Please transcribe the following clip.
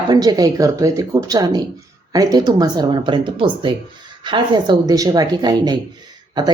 आपण जे काही करतोय ते खूप छान आहे आणि ते तुम्हा सर्वांपर्यंत पोचतंय. हाच याचा उद्देश आहे, बाकी काही नाही. आता.